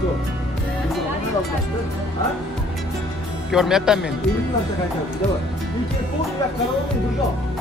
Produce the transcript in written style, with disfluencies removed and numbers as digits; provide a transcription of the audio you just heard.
Ko'rmayapman men. 50 marta qaytarib, давай. Keyin полный qarab.